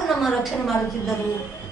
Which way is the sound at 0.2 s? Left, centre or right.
Centre.